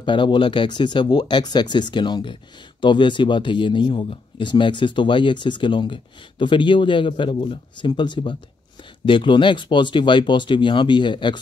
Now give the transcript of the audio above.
Parabola का axis है वो एक्स एक्सिस के लॉन्ग है, तो ऑब्वियस सी बात है ये नहीं होगा, इसमें एक्सिस तो वाई एक्सिस के लॉन्ग है, तो फिर ये हो जाएगा पैराबोला, सिंपल सी बात है। देख लो ना, x positive Y positive यहाँ भी है, एक्स।